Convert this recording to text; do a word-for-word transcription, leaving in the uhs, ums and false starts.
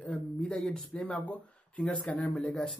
उम्मीद है ये डिस्प्ले में आपको फिंगर स्कैनर मिलेगा।